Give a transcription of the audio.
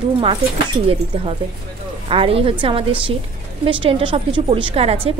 মাকে একটু শুইয়ে দিতে হবে। আর এই হচ্ছে আমাদের সিট। বেশ ট্রেনটা সব কিছু পরিষ্কার আছে।